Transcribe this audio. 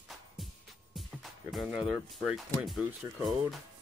Get another Breakpoint booster code.